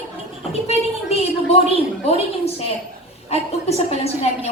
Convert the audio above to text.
Hindi pwedeng hindi, boring. Boring yung set. At umpisa pa lang sinabi niya,